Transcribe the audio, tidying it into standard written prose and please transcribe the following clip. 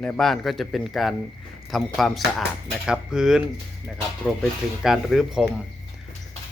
ในบ้านก็จะเป็นการทำความสะอาดนะครับพื้นนะครับรวมไปถึงการรื้อพรม